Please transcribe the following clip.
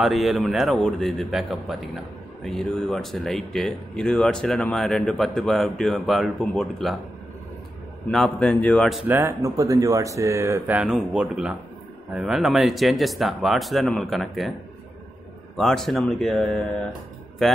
6-7 மணி நேரம் ஓடுது இது பேக்கப் பார்த்திங்கன்னா. 20 வாட்ஸு லைட்டு, 20 வாட்ஸில் நம்ம 2 10 பல்பும் போட்டுக்கலாம். 45 வாட்ஸில் 35 வாட்ஸு ஃபேனும் போட்டுக்கலாம். அது மாதிரி நம்ம சேஞ்சஸ் தான், வாட்ஸ் தான் நம்மளுக்கு கணக்கு. வாட்ஸு நம்மளுக்கு.